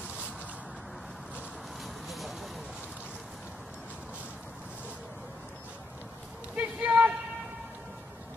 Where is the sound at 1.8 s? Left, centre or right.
Centre.